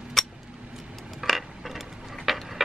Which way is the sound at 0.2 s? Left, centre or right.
Centre.